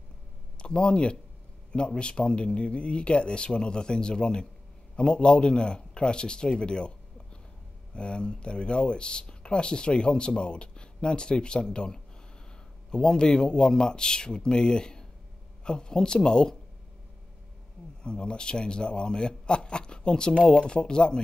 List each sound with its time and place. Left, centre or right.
0.6 s speech: left
18.0 s speech: left